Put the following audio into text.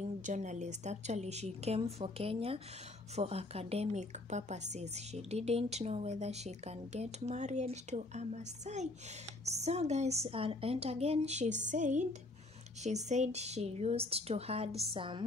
Journalist. Actually, she came for Kenya for academic purposes. She didn't know whether she can get married to a Maasai. So guys, and again she said she used to had some.